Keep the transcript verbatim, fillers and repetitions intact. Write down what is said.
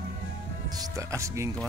Sa taas ging ko.